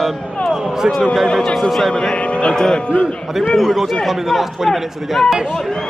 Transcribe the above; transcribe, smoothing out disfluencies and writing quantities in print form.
6-0 Cambridge, I'm still saying it. Oh dear. I think all the goals are going to come in the last 20 minutes of the game.